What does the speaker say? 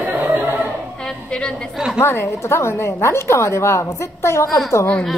流行ってるんです。まあね、多分ね、何かまではもう絶対わかると思うんで。